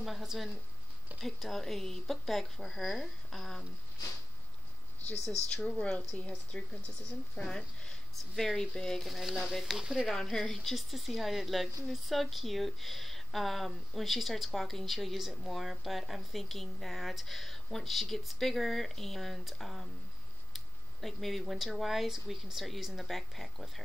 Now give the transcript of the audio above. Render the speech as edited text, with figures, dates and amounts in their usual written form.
My husband picked out a book bag for her. It just says True Royalty, has three princesses in front. It's very big and I love it. We put it on her just to see how it looks, and it's so cute. When she starts walking, she'll use it more, but I'm thinking that once she gets bigger and like maybe winter-wise, we can start using the backpack with her.